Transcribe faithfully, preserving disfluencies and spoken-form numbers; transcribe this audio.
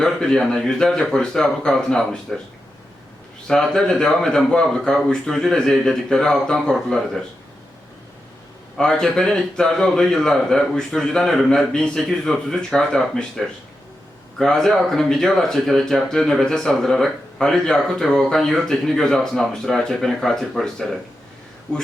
Dört bir yanına yüzlerce polisi abluka altına almıştır. Saatlerce devam eden bu abluka uyuşturucuyla zehirledikleri halktan korkularıdır. A K P'nin iktidarda olduğu yıllarda uyuşturucudan ölümler bin sekiz yüz otuz üç kat artmıştır. Gazi halkının videolar çekerek yaptığı nöbete saldırarak Halil Yakut ve Volkan Yığıltekin'i gözaltına almıştır A K P'nin katil polisleri.